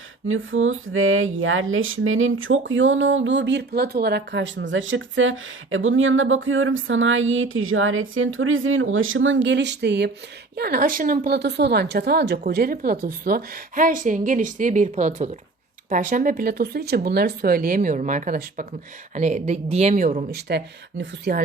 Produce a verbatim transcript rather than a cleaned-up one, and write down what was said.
Nüfus ve yerleşmenin çok yoğun olduğu bir plato olarak karşımıza çıktı. E bunun yanına bakıyorum sanayi, ticaretin, turizmin, ulaşımın geliştiği, yani aşının platosu olan Çatalca Kocaeli platosu her şeyin geliştiği bir platodur. Perşembe platosu için bunları söyleyemiyorum arkadaş. Bakın hani de, diyemiyorum işte nüfus